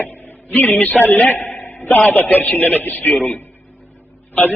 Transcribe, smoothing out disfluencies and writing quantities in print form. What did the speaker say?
Bir misalle daha da perçinlemek istiyorum. Aziz